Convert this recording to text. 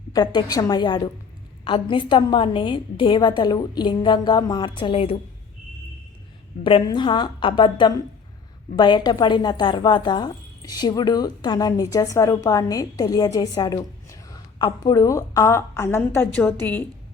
ప్రత్యక్షమయ్యాడు. అగ్నిస్తంభాన్ని దేవతలు లింగంగా మార్చలేదు. బ్రహ్మ అబద్ధం బయటపడిన తర్వాత శివుడు తన నిజ స్వరూపాన్ని తెలియజేశాడు. అప్పుడు ఆ అనంత జ్యోతి.